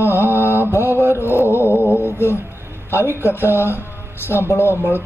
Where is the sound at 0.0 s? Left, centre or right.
Left.